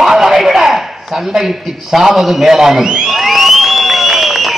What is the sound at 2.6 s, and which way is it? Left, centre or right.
Speech, centre.